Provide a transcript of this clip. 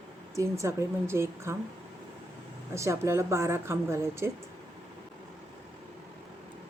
3 साखळी म्हणजे एक खांब. असे आपल्याला 12 खांब घालायचे.